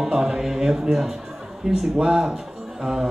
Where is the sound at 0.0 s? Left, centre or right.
Centre.